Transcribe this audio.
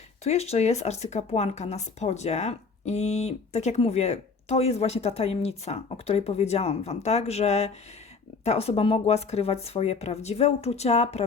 Tu jeszcze jest arcykapłanka na spodzie i tak jak mówię, to jest właśnie ta tajemnica, o której powiedziałam Wam, tak, że ta osoba mogła skrywać swoje prawdziwe uczucia,